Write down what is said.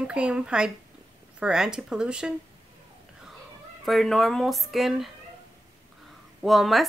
Cream for anti-pollution. For normal skin. Well, my